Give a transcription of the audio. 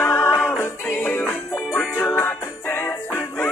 With me? Would you like to dance with me?